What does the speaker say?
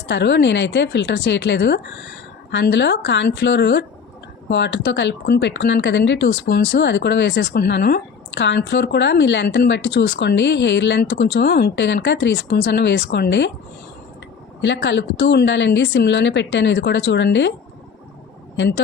నేనైతే ఫిల్టర్ చేయట్లేదు. అందులో కార్న్ఫ్లోర్ వాటర్తో కలుపుకుని పెట్టుకున్నాను కదండి, 2 స్పూన్స్, అది కూడా వేసేసుకుంటున్నాను. కార్న్ఫ్లోర్ కూడా మీ లెంత్ని బట్టి చూసుకోండి. హెయిర్ లెంత్ కొంచెం ఉంటే కనుక 3 స్పూన్స్ అన్న వేసుకోండి. ఇలా కలుపుతూ ఉండాలండి. సిమ్లోనే పెట్టాను. ఇది కూడా చూడండి ఎంతో.